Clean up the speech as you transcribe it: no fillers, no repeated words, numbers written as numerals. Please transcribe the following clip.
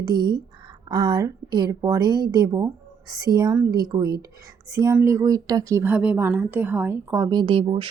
দিই। আর এরপরেই দেব সিয়াম লিকুইড। সিয়াম লিকুইডটা কীভাবে বানাতে হয়, কবে দেব।